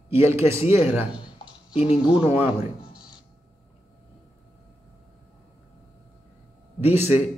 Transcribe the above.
Y el que cierra y ninguno abre. Dice.